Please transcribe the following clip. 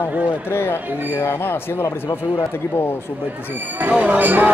Juego de Estrellas y además siendo la principal figura de este equipo sub-25. No,